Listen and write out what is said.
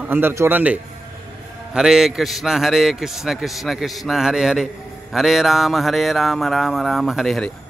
అందరు చూడండి. హరే కృష్ణ హరే కృష్ణ కృష్ణ కృష్ణ హరే హరే, హరే రామ హరే రామ రామ రామ హరే హరే.